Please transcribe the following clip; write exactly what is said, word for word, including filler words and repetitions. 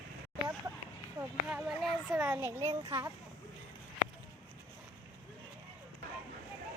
เดี๋ยวผมพามาเล่นสนามเด็กเล่นครับ